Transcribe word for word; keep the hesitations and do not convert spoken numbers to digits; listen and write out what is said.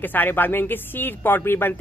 के सारे बाद में इनके सीड पॉट भी बनते।